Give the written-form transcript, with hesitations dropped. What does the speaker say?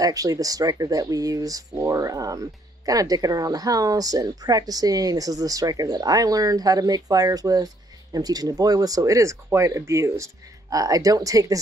Actually the striker that we use for kind of dicking around the house and practicing. This is the striker that I learned how to make fires with. I'm teaching the boy with, so it is quite abused. I don't take this